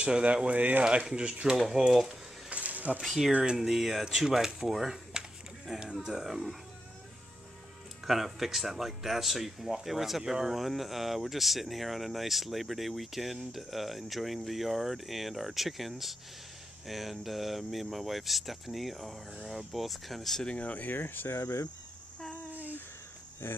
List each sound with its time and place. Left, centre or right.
0.0 s speech: right
1.7 s speech: centre
2.5 s a sound: right
3.0 s speech: centre
8.0 s speech: centre
20.4 s speech: left
21.4 s fowl: left
23.4 s fowl: left